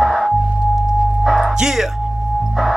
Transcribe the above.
Yeah.